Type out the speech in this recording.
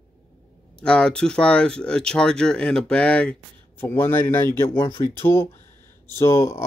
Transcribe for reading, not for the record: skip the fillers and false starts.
2.5, a charger and a bag. For $199, you get one free tool. So.